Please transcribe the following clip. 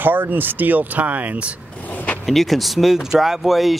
Hardened steel tines. And you can smooth driveways,